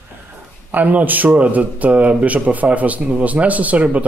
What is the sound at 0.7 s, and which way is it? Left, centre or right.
Speech, right.